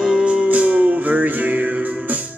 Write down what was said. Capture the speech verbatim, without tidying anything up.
Over you.